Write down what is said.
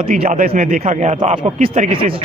ही ज़्यादा इसमें देखा गया, तो आपको किस तरीके से इस